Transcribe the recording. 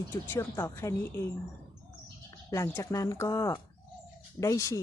จุดเชื่อมต่อแค่นี้เอง หลังจากนั้นก็ได้ฉีด